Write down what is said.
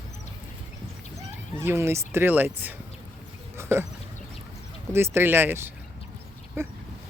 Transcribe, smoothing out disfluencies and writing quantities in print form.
Юний стрілець. Куди стріляєш?